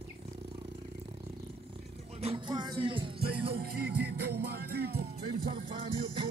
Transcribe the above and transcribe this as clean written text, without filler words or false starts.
Lay low key, get dough, my people. Maybe try to find me a.